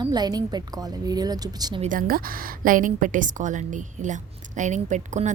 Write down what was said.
Lining పెట్టుకోవాలి. వీడియోలో చూపించిన విధంగా లైనింగ్ పెట్టేసుకోవాలండి. ఇలా లైనింగ్ పెట్టుకున్న.